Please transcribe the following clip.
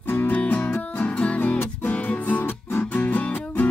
Your own funniest bits. In a room.